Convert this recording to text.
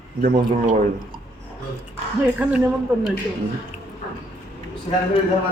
নেমন্তন্ন বাড়িতে। এখানে নেমন্তন্ন হইতো।